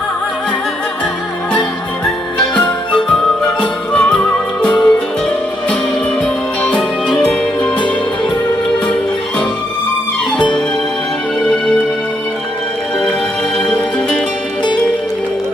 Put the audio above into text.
(no speech)